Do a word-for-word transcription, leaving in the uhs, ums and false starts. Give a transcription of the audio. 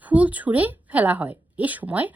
ফুল ছুঁড়ে ফেলা হয়। এ সময়।